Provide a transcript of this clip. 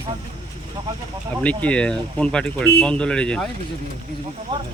আপনি কি কোন পার্টি করেন, কোন দলের এজেন্ট? আমি বিজেপি।